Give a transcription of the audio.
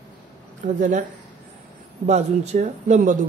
हा झाला बाजूंच्या लंब.